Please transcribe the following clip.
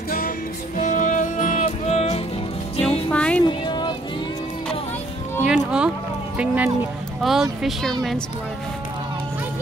Yung fine. Yun oh. Tingnan niyo. Old Fisherman's Wharf.